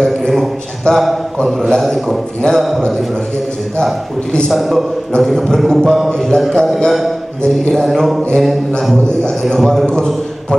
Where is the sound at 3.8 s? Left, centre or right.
Centre.